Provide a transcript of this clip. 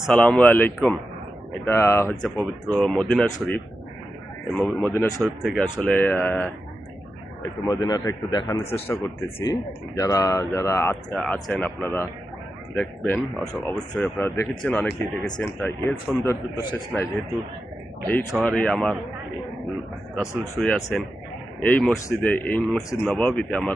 আসসালামু আলাইকুম। এটা হচ্ছে পবিত্র মদিনা শরীফ। এই মদিনা শরীফ থেকে আসলে একটু মদিনাটা একটু দেখানোর চেষ্টা করতেছি। যারা যারা আছেন আপনারা দেখবেন, অবশ্যই আপনারা দেখেছেন, অনেকেই দেখেছেন। তাই এর সৌন্দর্য তো শেষ নাই, যেহেতু এই শহরে আমার রাসূল শুয়ে আছেন, এই মসজিদে, এই মসজিদ নববীতে আমার।